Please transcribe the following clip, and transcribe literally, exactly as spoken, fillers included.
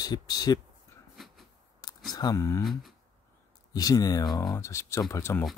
십, 십, 삼, 일이네요. 저 십 점 벌점 먹고.